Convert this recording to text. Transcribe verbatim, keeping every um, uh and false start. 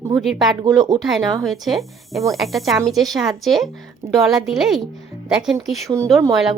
ভুঁড়ির পাটগুলো উঠায় নেওয়া হয়েছে এবং একটা চামিচের সাহায্যে ডলা দিলেই দেখেন কি সুন্দর ময়লা।